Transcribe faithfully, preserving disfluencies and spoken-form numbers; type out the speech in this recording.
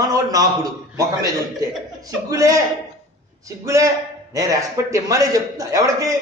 మనోడు నాకుడు ముఖం మీద ఉంటే సిగ్గులే సిగ్గులే. నేను రెస్పెక్ట్ ఇమ్మనే చెప్తున్నా. ఎవరికి?